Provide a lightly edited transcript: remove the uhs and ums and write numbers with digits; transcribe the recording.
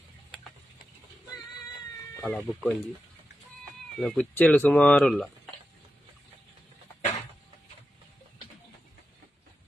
ಅಲ್ಲ ಬುಕ್ಕೊಂಜಿ ಪುಚ್ಚೆಲು ಸುಮಾರುಲ್ಲ.